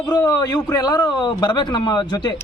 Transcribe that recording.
ಒಬ್ರು ಯುವಕರು ಎಲ್ಲರೂ ಬರ್ಬೇಕು ನಮ್ಮ ಜೊತೆ.